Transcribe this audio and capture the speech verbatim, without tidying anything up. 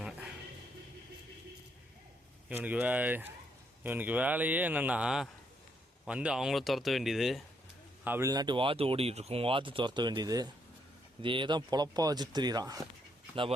இவனுக்கு வே இவனுக்கு வேலையே என்னென்னா வந்து அவங்கள துரத்த வேண்டியது, அப்படி இல்லாட்டி வாத்து ஓடிக்கிட்டு இருக்கும், வாத்து துரத்த வேண்டியது. இதே தான் பொழப்பா வச்சுட்டு திரியிறான். இந்த.